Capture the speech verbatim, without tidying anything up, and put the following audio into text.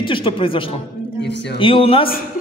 Видите, что произошло? И все. И у нас.